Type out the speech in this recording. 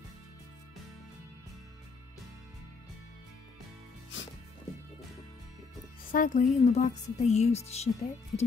Sadly, in the box that they used to ship it, it did